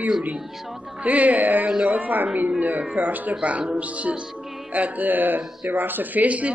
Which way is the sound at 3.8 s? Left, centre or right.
Right.